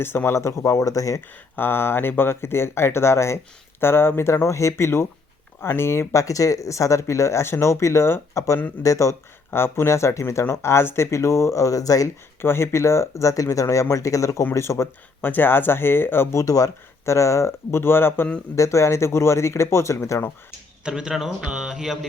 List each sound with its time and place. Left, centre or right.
0.0 s speech: left
1.5 s speech: left
9.5 s speech: left
12.4 s speech: left
15.2 s speech: left
16.4 s speech: left
18.5 s speech: left
20.8 s speech: centre